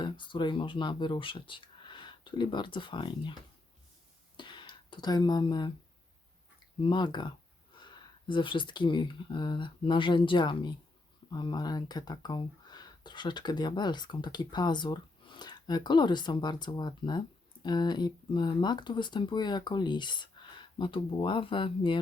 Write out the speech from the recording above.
Z której można wyruszyć. Czyli bardzo fajnie. Tutaj mamy maga ze wszystkimi narzędziami. Ma rękę taką troszeczkę diabelską, taki pazur. Kolory są bardzo ładne. I mag tu występuje jako lis. Ma tu buławę, miecz.